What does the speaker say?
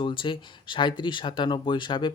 চলছে 3797 হিসাবে।